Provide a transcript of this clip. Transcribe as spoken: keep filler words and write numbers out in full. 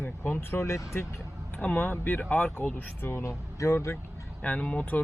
Kontrol ettik ama bir ark oluştuğunu gördük. Yani motor.